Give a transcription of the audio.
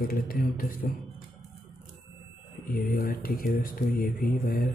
कर लेते हैं अब दोस्तों। ये भी वायर ठीक है दोस्तों, ये भी वायर।